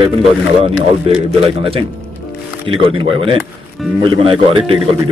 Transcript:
पनि गरिदिनु होला अनि अल बेल आइकनलाई चाहिँ क्लिक गरिदिनु भयो भने मैले बनाएको हरेक टेक्निकल भिडियो।